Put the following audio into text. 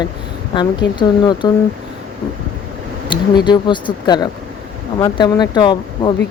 আমি কিন্তু নতুন ভিডিও প্রস্তুতকারক, আমার তেমন একটা।